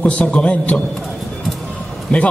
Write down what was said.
Questo argomento mi fa.